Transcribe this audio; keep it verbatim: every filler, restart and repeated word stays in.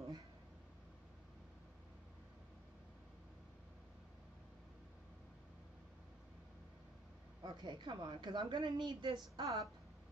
Okay, come on, 'cause I'm gonna need this up.